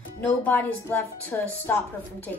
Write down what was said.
Nobody's left to stop her from taking.